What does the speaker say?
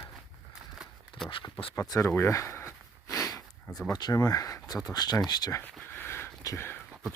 Troszkę pospaceruję. Zobaczymy, co to szczęście. Czy